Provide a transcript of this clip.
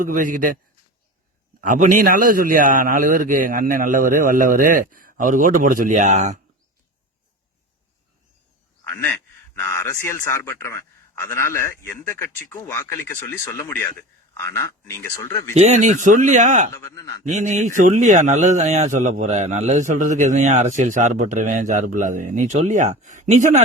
பேசிக்கிட்டு. அப்ப நீ நல்லது சொல்லியா? நாலு பேருக்கு எங்க அண்ணன் நல்லவர் வல்லவர், அவருக்கு ஓட்டு போட சொல்லியா? அண்ணே, நான் அரசியல் சார்பற்றவன். அதனால எந்த கட்சிக்கும் வாக்களிக்க சொல்லி சொல்ல முடியாது. ஆனா நீங்க சொல்ற ஏன் நீ சொல்லியா? நல்லவர்னு நான் நீ சொல்லியா? நல்லது ஏன் சொல்ல போற? நல்லது சொல்றதுக்கு எதுவும் ஏன் அரசியல் சார்பற்றவன் சார்பு இல்லாதவன்? நீ சொல்லியா? நீ சொன்ன.